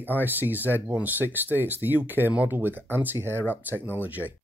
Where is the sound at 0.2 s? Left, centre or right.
Right.